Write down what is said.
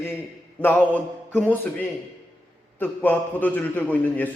나아온 그 모습이 떡과 포도주를 들고 있는 예수.